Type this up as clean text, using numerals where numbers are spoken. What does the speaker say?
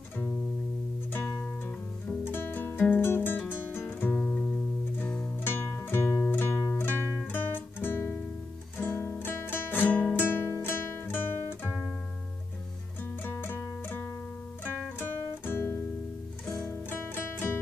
(no speech)